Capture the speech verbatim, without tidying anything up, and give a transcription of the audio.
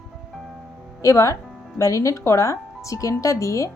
এবার ম্যারিনেট করা চিকেনটা দিয়ে।